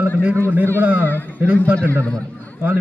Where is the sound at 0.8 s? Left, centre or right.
Right.